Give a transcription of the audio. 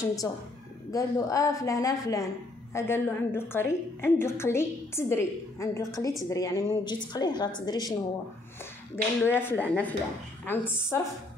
انتو؟ قال له فلان فلان. قال له عند القري، عند القلي تدري، عند القلي تدري، يعني من تجي تقليه غتدري شنو هو. قال له يا فلان فلان عند الصرف.